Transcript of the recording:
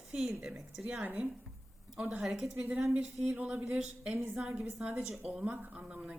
Fiil demektir. Yani orada hareket bildiren bir fiil olabilir. Am, is, are gibi sadece olmak anlamına.